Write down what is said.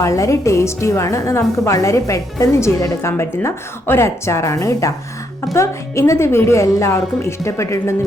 വളരെ ടേസ്റ്റിയുമാണ്. നമുക്ക് വളരെ പെട്ടെന്ന് ചെയ്തെടുക്കാൻ പറ്റുന്ന ഒരച്ചാറാണ് കേട്ടോ. അപ്പോൾ ഇന്നത്തെ വീഡിയോ എല്ലാവർക്കും ഇഷ്ടപ്പെട്ടിട്ടുണ്ടെന്ന്